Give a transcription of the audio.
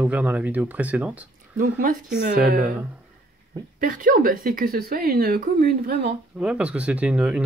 Ouvert dans la vidéo précédente. Donc moi, ce qui me perturbe, c'est que ce soit une commune, vraiment. Ouais, parce que c'était une